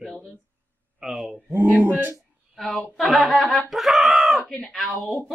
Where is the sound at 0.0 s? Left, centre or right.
Centre.